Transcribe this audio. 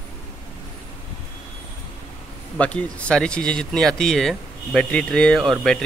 बाकी सारी चीज़ें जितनी आती है, बैटरी ट्रे और बैटरी।